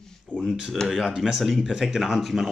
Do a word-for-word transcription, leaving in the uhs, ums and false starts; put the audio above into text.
Und äh, ja, die Messer liegen perfekt in der Hand, wie man auch.